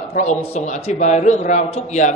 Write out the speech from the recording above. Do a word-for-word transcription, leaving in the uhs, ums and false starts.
พระองค์ทรงอธิบายเรื่องราวทุกอย่าง